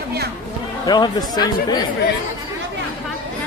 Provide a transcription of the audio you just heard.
They all have the same thing.